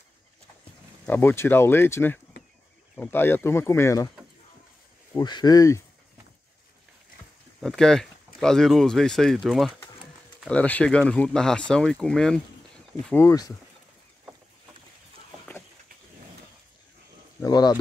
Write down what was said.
Acabou de tirar o leite, né? Então tá aí a turma comendo, ó. Ficou cheio. Tanto que é prazeroso ver isso aí, turma. Galera chegando junto na ração e comendo com força. Melhorador.